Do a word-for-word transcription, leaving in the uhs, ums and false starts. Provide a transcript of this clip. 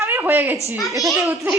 আমি হয়ে গেছি, এটাতে উতরে।